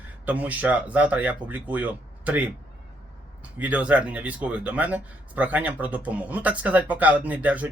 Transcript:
Тому що завтра я публікую три відеозвернення військових до мене з проханням про допомогу. Ну, так сказати, поки одні держать.